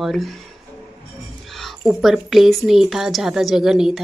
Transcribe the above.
और ऊपर प्लेस नहीं था, ज़्यादा जगह नहीं था।